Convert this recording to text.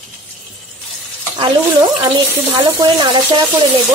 আলুগুলো আমি একটু ভালো করে নাড়াচাড়া করে নেব।